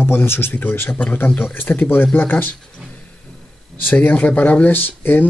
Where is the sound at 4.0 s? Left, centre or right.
Left.